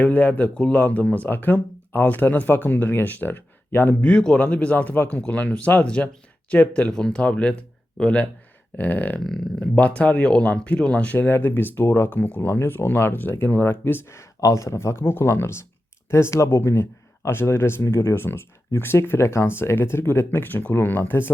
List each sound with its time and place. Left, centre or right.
0.0 s speech: left
4.0 s speech: centre
8.8 s speech: left
9.2 s speech: centre; by 21.3 s left